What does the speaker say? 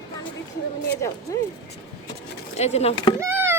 পানি দিচ্ছি, তুমি নিয়ে যাও। হ্যাঁ, এই যে নাও।